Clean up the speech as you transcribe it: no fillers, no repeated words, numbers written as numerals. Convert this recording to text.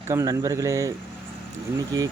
வணக்கம் நண்பர்களே. இன்றைக்கி